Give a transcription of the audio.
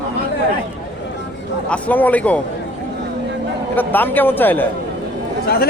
আসসালামু আলাইকুম, এটার দাম কেমন চাইলে?